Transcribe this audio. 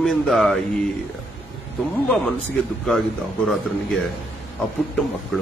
ನಿಮ್ಮಿಂದ ಈ ತುಂಬಾ ಮನಸ್ಸಿಗೆ ದುಃಖ ಆಗಿದ್ದ ಅಹೋರಾತ್ರನಿಗೆ ಆ ಪುಟ್ಟ ಮಕ್ಕಳು.